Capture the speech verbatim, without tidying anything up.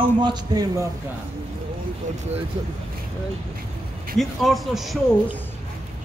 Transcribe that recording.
How much they love God. It also shows.